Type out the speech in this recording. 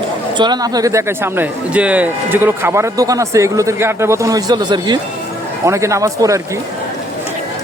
চলেন আপনাকে দেখাই সামনে যে যেগুলো খাবারের দোকান আছে, এগুলো থেকে আড্ডা বর্তমানে বেশি চলতেছে আর কি। অনেকে নামাজ পড়ে আর কি।